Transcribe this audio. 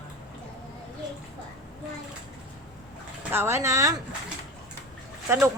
สระว่ายน้ำสนุก